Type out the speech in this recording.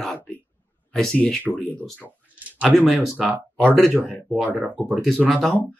दी। ऐसी ये स्टोरी है दोस्तों। अभी मैं उसका ऑर्डर जो है वो ऑर्डर आपको पढ़ के सुनाता हूं।